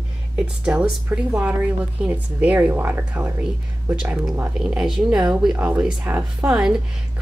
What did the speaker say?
It still is pretty watery looking. It's very watercolory, which I'm loving. As you know, we always have fun